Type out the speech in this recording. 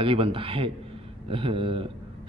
ही बनता है।